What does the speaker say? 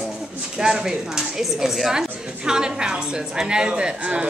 That'll be fun. It's fun. Haunted houses. I know that.